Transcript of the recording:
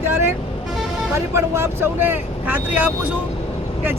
ત્યારે ફરી પણ હું આપ સૌને ખાતરી આપું છું કે.